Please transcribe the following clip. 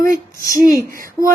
Richie.